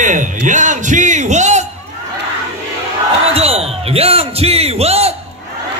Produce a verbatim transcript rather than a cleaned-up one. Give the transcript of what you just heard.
양치원! 한 번 더! 양치원!